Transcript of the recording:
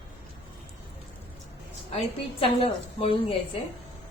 आणि पीठ चांगलं मळून घ्यायचंय.